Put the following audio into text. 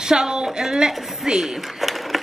So let's see.